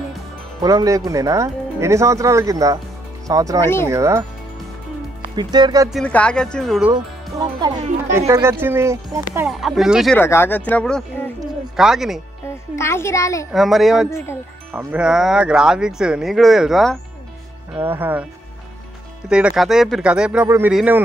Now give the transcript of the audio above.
పొలం లేకుండేనా? ఎన్ని సంవత్సరాల కింద? సంవత్సరం అవుతుంది కదా. పిట్టేడికి వచ్చింది, కాకి వచ్చింది చూడు. ఎక్కడికి వచ్చింది? మీరు చూసిరా కాకి వచ్చినప్పుడు? కాకిని కాకి రాలే. మరి ఏమొచ్చింది? అమ్మా గ్రాఫిక్స్ నీకు కూడా తెలుసా? ఆహా. అయితే ఇక్కడ కథ చెప్పారు. కథ చెప్పినప్పుడు మీరు ఈయనే.